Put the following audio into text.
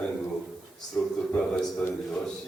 Kręgu struktur Prawa i Sprawiedliwości.